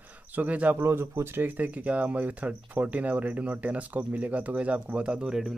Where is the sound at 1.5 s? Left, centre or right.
Right.